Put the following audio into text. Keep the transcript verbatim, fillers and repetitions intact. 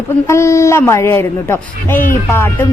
നല്ല മഴയായിരുന്നു കേട്ടോ. ഈ പാട്ടും.